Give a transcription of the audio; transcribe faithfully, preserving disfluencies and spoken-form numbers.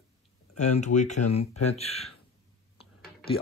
And we can patch the